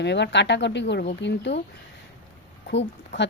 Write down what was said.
এবার কাটাকাটি করব, কিন্তু খুব।